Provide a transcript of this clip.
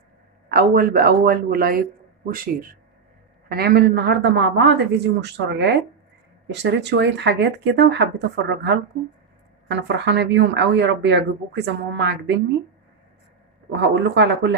أول بأول و like و share. هنعمل النهاردة مع بعض فيديو مشتريات. اشتريت شوية حاجات كده وحبيت افرجها لكم، أنا فرحانة بيهم قوي، يا رب يعجبوكم زي ما هم عاجبني، وهقول لكم على كل.